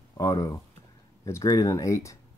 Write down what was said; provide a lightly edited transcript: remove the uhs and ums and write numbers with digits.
Auto. It's graded an 8.